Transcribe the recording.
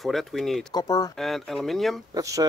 For that we need copper and aluminium. Let's